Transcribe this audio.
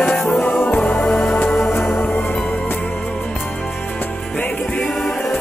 Make it beautiful.